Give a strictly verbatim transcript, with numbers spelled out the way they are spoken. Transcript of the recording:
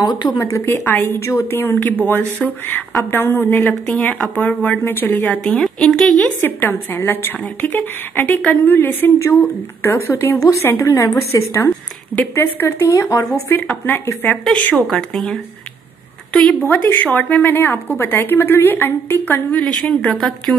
Mouth मतलब कि आई जो होती हैं उनकी balls up down होने लगती हैं, अपर वर्ड में चली जाती हैं। इनके ये सिम्टम्स हैं, लक्षण है, ठीक है। एंटी कन्वल्सेंट जो ड्रग्स होती हैं वो central nervous system depress करती हैं और वो फिर अपना इफेक्ट शो करते हैं। तो ये बहुत ही शॉर्ट में मैंने आपको बताया कि मतलब ये anti convulsion drug का क्यों।